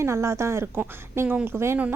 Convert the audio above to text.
நல்லா தான் இருக்கும். நீங்கள் உங்களுக்கு வேணும்னா.